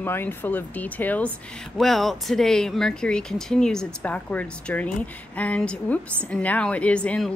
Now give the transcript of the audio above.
Mindful of details. Well, today Mercury continues its backwards journey, and whoops, now it is in